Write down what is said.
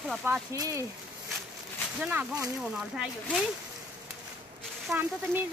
पाछी जना गाँव नहीं होना भाई है। काम तो।